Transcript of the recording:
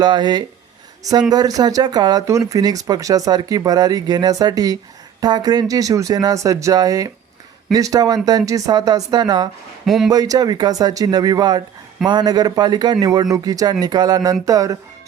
आहे. संघर्षाच्या काळातून फिनिक्स पक्षासारखी भरारी घेण्यासाठी ठाकरेंची शिवसेना सज्ज आहे. निष्ठावंतांची साथ असताना मुंबईच्या विकासाची नवी वाट महानगरपालिका निवडणुकीच्या निकालानंतर.